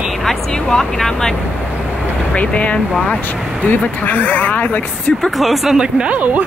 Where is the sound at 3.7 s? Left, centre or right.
Left.